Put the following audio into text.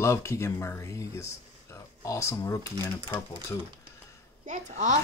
Love Keegan Murray. He is an awesome rookie in the purple too. That's awesome.